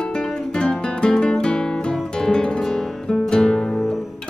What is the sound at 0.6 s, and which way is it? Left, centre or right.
Guitar, centre.